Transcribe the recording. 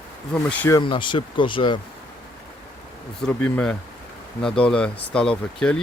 Wymyśliłem na szybko, że zrobimy na dole stalowy kielich.